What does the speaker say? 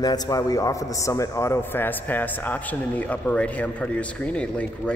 That's why we offer the Summit Auto FastPass option in the upper right-hand part of your screen, a link right